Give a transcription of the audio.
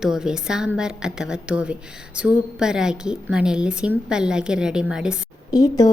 ತೋವೆ ಸಾಂಬಾರ್ ಅಥವಾ ತೋವೆ ಸೂಪರಾಗಿ ಮನೆಯಲ್ಲಿ ಸಿಂಪಲ್ಲಾಗಿ ರೆಡಿ ಮಾಡಿ. ಈ.